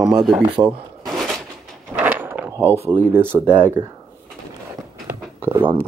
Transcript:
My mother before. Hopefully this a dagger. Cause I'm